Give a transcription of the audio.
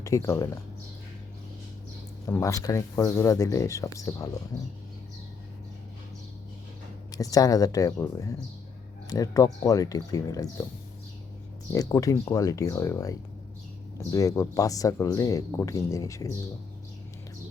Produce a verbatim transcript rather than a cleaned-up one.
ঠিক হবে না। মাসখানেক পরে জোড়া দিলে সবচেয়ে ভালো। হ্যাঁ, চার হাজার টাকা পড়বে। হ্যাঁ, top quality female একদম, এ কঠিন কোয়ালিটি হবে ভাই। দু একবার পাঁচটা করলে কঠিন জিনিস হয়ে যাবে।